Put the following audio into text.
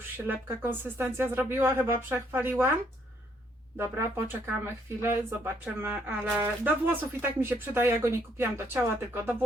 Już się lepka konsystencja zrobiła, chyba przechwaliłam. Dobra, poczekamy chwilę, zobaczymy, ale do włosów i tak mi się przyda, ja go nie kupiłam do ciała, tylko do włosów.